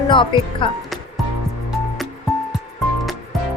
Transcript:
অপেক্ষা।